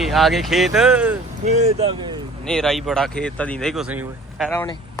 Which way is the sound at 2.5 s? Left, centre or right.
Centre.